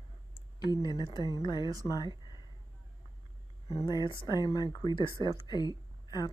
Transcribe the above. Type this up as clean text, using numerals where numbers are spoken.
Eating anything last night. And last thing my greedy self ate.